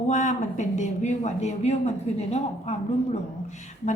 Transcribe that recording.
ว่ามันเป็น Devil อะ Devil มันคือในเรื่องของความลุ่มหลงมัน